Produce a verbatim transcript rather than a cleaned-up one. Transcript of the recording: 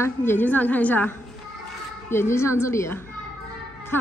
眼睛上看一下，眼睛上这里。看。